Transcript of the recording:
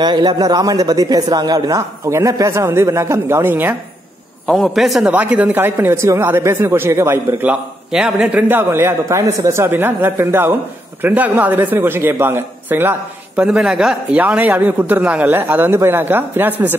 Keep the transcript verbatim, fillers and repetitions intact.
இல்ல அப்படின்னா ராமாயணத்தை பத்தி பேசுறாங்க அப்படின்னா அவங்க என்ன பேசுறாங்க வந்து என்னக்கா கவனிங்க. அவங்க பேசுற அந்த வாக்கியத்தை வந்து கலெக்ட் பண்ணி வச்சுக்கோங்க. அதை பேசுன கொஸ்டின் கேட்க வாய்ப்பு இருக்கலாம். ஏன் அப்படின்னா ட்ரெண்ட் ஆகும் இல்லையா? இப்போ பிரைம் மினிஸ்டர் பேசுறா அப்படின்னா நல்லா ட்ரெண்ட் ஆகும். ட்ரெண்ட் ஆகும்போது அதை பேஸ் பண்ணி கொஸ்டின் கேட்பாங்க, சரிங்களா? இப்போ வந்து பாத்தீங்கன்னாக்கா யானை அப்படின்னு கொடுத்துருந்தாங்கல்ல, அதை வந்து பாத்தீங்கன்னாக்கா பினான்ஸ் மினிஸ்டர்.